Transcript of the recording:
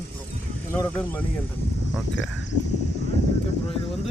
என்னோட பேர் Manikandan. Okay. Okay bro, இது வந்து.